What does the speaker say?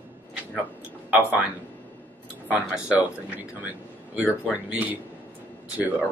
You know, I'll find them. I'll find them myself, and you'll be reporting to me to